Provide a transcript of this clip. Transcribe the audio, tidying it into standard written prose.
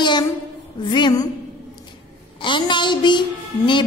Vim, NIB nib.